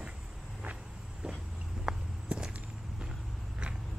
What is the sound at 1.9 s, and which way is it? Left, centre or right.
Walk, centre.